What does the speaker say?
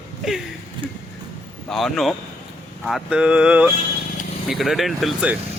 भावांनो, आता इकडं डेंटलचं आहे.